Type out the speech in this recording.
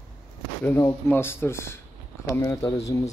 Renault Master kamyonet aracımız.